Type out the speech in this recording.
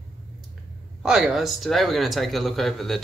Hi guys, today we're going to take a look over the